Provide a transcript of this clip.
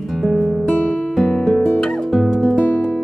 (no speech)